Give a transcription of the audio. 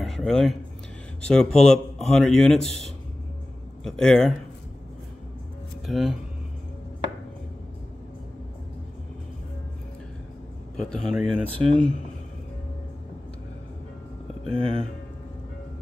Really? So pull up 100 units of air. Okay. Put the 100 units in. Of air.